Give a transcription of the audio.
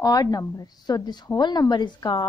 Odd number. So this whole number is called